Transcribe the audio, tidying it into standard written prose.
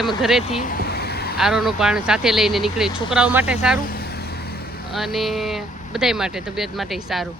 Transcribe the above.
અમે ઘરેથી આરોનું પાણી સાથે લઈને નીકળે, છોકરાઓ માટે સારું અને બધાય માટે, તબિયત માટે સારું.